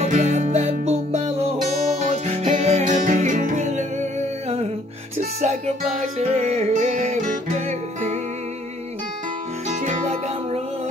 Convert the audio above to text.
Grab that bull by the horns and be willing to sacrifice everything. Feel like I'm running.